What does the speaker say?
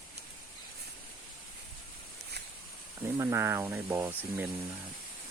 อันนี้มะนาวในบ่อซีเมนต์นะครับ